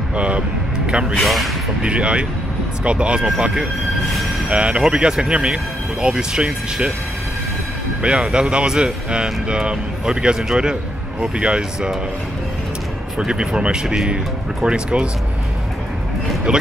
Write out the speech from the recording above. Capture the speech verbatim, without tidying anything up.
Um, camera we got from D J I. It's called the Osmo Pocket. And I hope you guys can hear me with all these chains and shit. But yeah, that, that was it. And um, I hope you guys enjoyed it. I hope you guys uh, forgive me for my shitty recording skills.